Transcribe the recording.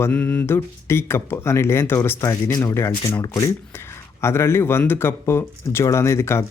ಒಂದು tea cup, ನಾನು ಇಲ್ಲಿ ಏನು ತೋರಿಸ್ತಾ ಇದ್ದೀನಿ ನೋಡಿ, ಅಳತೆ ನೋಡ್ಕೊಳ್ಳಿ. ಅದರಲ್ಲಿ 1 ಕಪ್ಪು ಜೋಳನ ಇದಕ್ಕೆ.